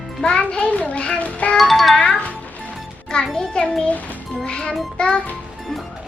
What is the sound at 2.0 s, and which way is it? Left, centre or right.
Music, left.